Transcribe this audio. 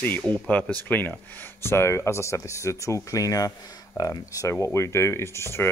All-purpose cleaner. So as I said, this is a tool cleaner. So what we do is just throw